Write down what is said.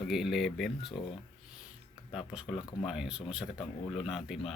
Mag-11. So, tapos ko lang kumain. So, masakit ang ulo natin, mga.